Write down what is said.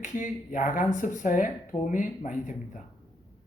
특히 야간 습사에 도움이 많이 됩니다.